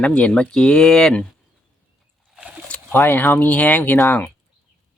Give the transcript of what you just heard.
น้ำเย็นมากิน พอให้เฮามีแฮงพี่น้อง